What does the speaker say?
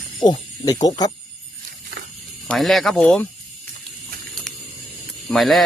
โอ้ได้กบครับ หมายแรกครับผม หมายแรก